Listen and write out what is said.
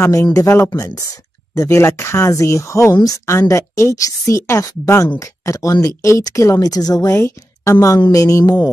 Coming developments. The Vilakazi Homes under HCF Bank at only 8 kilometers away, among many more.